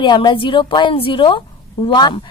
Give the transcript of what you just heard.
আমরা 0.01।